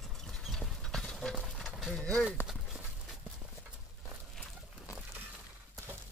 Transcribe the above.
Hey, hey.